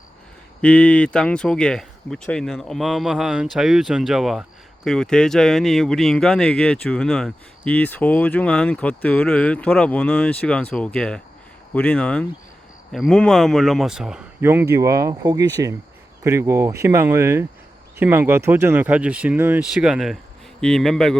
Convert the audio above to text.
이 땅 속에 묻혀있는 어마어마한 자유전자와 그리고 대자연이 우리 인간에게 주는 이 소중한 것들을 돌아보는 시간 속에 우리는 무모함을 넘어서 용기와 호기심 그리고 희망과 도전을 가질 수 있는 시간을 이 맨발.